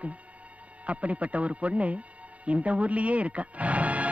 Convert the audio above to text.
அப்படிப்பட்ட ஒரு பொண்ணு இந்த ஊர்லயே இருக்கா.